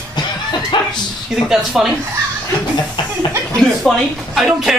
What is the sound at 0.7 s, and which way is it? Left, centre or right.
Dog, left.